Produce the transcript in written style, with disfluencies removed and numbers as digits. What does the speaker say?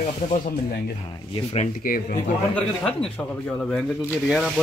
अपने पास सब मिल जाएंगे। हाँ, ये फ्रंट के ओपन करके दिखा देंगे शॉक ये वाला वैन का, क्योंकि रियर आप।